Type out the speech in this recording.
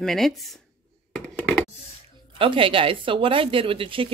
Minutes. Okay guys, so what I did with the chicken